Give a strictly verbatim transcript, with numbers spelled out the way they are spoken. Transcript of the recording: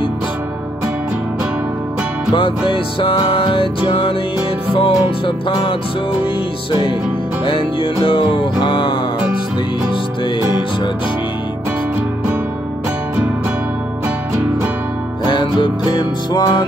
But they sighed, "Johnny, it falls apart so easy, and you know hearts these days are cheap." And the pimps want.